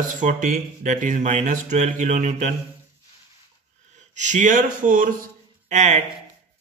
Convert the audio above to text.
40, that is minus 12 kilonewton. Shear force at